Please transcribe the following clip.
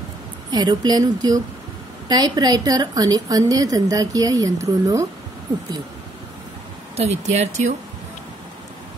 Aeroplane ઉદ્યોગ, typewriter અને અન્ય ધંધાકીય યંત્રોનો ઉપયોગ. તો વિદ્યાર્થીઓ,